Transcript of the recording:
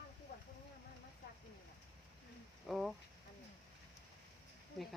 โอ้ นี่ค่ะ